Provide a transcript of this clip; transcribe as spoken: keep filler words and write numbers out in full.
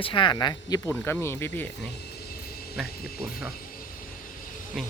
ชาตินะ ญี่ปุ่นก็มีพี่ๆนี่ นะญี่ปุ่นเนาะ นี่